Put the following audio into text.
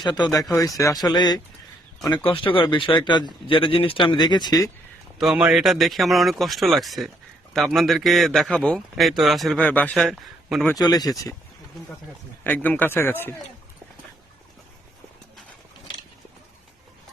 সাথেও দেখা হয়েছে। আসলে অনেক কষ্টকর বিষয় একটা, যেটা জিনিসটা আমি দেখেছি, তো আমার এটা দেখে আমার অনেক কষ্ট লাগছে। তা আপনাদেরকে দেখাবো। এই তো রাসেল ভাইয়ের বাসায় মোটামুটি চলে এসেছি, একদম কাছাকাছি।